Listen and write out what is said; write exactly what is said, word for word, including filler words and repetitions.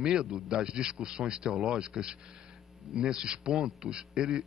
Medo das discussões teológicas nesses pontos, ele